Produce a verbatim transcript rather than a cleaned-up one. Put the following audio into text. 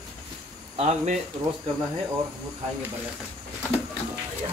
आग में रोस्ट करना है और हम लोग खाएंगे बढ़िया से।